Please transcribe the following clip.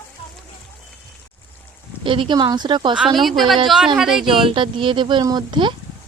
এদিকে মাংসটা কষানো হয়ে গেছে, আমি জলটা দিয়ে দেবো এর মধ্যে।